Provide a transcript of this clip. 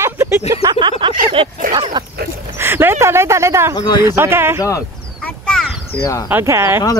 Later, later, later. Okay. Dog. Yeah. Okay.